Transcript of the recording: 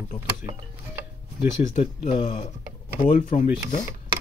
Of the same. This is the hole from which the